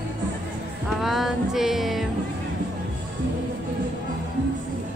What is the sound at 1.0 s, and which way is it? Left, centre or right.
Music, centre.